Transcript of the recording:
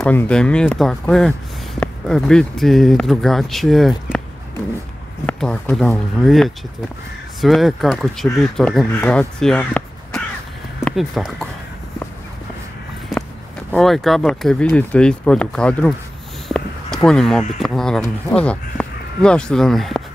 Pandemije, tako je, biti drugačije, tako da ono, vidjet ćete sve kako će biti organizacija i tako. Ovaj kabel kaj vidite ispod u kadru, puni mobitel naravno, a da, zašto da ne.